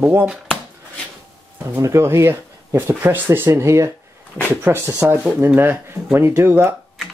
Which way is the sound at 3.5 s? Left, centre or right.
Right.